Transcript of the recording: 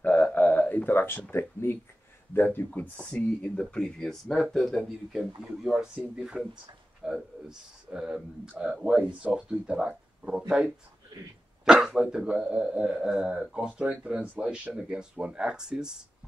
interaction technique that you could see in the previous method, and you are seeing different ways of to interact. Rotate, translate, constraint translation against one axis.